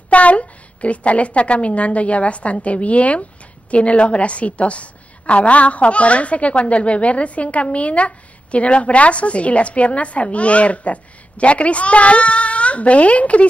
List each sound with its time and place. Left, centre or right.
0.1 s a woman's voice: left